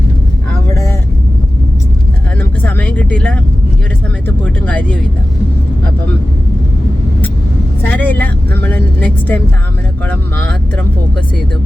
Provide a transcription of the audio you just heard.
അവിടെ നമുക്ക് സമയം കിട്ടിയില്ല. ഈ ഒരു സമയത്ത് പോയിട്ടും കാര്യമില്ല. അപ്പം സാരമില്ല, നമ്മൾ നെക്സ്റ്റ് ടൈം താമരക്കുളം മാത്രം ഫോക്കസ് ചെയ്ത്.